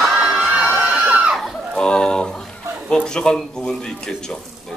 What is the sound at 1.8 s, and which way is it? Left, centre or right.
Speech, centre.